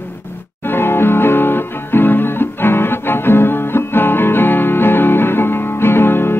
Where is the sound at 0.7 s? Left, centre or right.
Left.